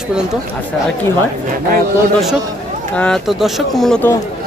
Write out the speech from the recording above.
পর্যন্ত কি হয়। তো দর্শক মূলত।